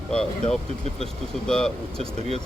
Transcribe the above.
त्या बाबतीतले प्रश्नसुद्धा उच्चस्तरीयच.